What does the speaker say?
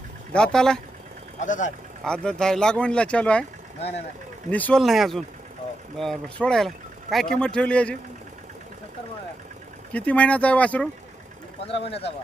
दाताला? आदत आहे. आदत आहे. लागवणीला चालू आहे? नाही नाही नाही. निस्वल नाही अजून. हो. बरं बरं, सोडायला काय किंमत ठेवली याची? 70. किती महिन्याचा आहे वासरू? 15 महिन्याचा बा.